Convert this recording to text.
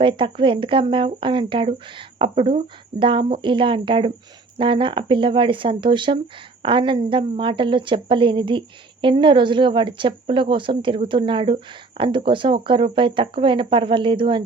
తక్కువ ఎందుకు అమ్మావు అని అంటాడు. అప్పుడు దాము ఇలా అంటాడు, నాన్న ఆ పిల్లవాడి సంతోషం ఆనందం మాటల్లో చెప్పలేనిది. ఎన్నో రోజులుగా వాడు చెప్పుల కోసం తిరుగుతున్నాడు, అందుకోసం ఒక్క రూపాయి తక్కువైనా పర్వాలేదు అని.